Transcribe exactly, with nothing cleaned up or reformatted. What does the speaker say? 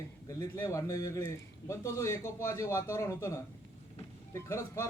गल्लीतले भांडणं वेगळे, पण तो जो एकोपा जे वातावरण होतं ना, ते खरंच फार.